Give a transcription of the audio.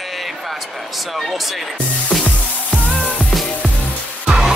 Fast Pass, so we'll see.